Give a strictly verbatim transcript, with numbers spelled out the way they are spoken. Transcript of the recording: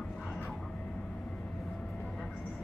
Next.